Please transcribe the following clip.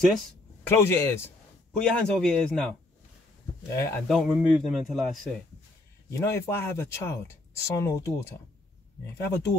Sis, close your ears. Put your hands over your ears now. Yeah, and don't remove them until I say. You know, if I have a child, son or daughter, yeah, if I have a daughter,